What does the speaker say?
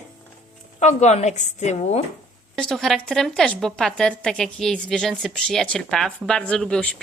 Ogonek z tyłu. Zresztą charakterem też, bo Pater, tak jak jej zwierzęcy przyjaciel Paw, bardzo lubią śpiewać.